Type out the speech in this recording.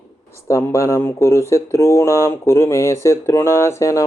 స్తంభనం కురు శత్రూణాం కురు మే శత్రునాశనం.